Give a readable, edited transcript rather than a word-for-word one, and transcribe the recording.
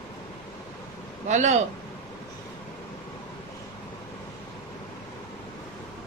বলো।